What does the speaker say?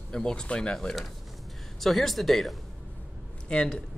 And we'll explain that later. So here's the data. And